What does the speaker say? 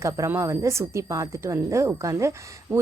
அதுக்கப்புறமா வந்து சுற்றி பார்த்துட்டு வந்து உட்காந்து.